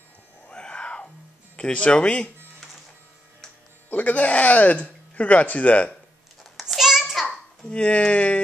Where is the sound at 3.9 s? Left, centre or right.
Left.